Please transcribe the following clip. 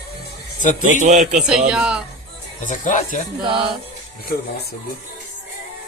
Це ти? То твоя кохана. Це я. А це Катя? Да. Ніхрена собі.